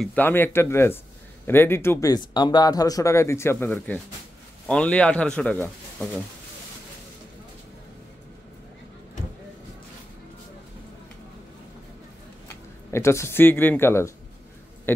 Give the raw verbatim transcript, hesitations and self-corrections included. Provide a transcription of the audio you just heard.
দামি একটা dress, ready to piece, আমরা আঠারোশো টাকায় দিচ্ছি আপনাদেরকে, অনলি আঠারোশো টাকা। ওকে, এটা হচ্ছে sea green colour.